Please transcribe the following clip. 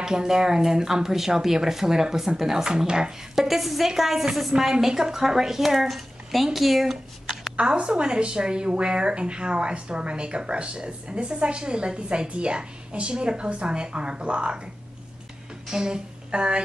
In there, and then I'm pretty sure I'll be able to fill it up with something else in here. But this is it, guys. This is my makeup cart right here. Thank you. I also wanted to show you where and how I store my makeup brushes. And this is actually Letty's idea, and she made a post on it on our blog. And if